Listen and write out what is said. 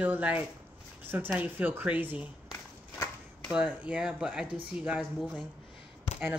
Like sometimes you feel crazy. But yeah, but I do see you guys moving. And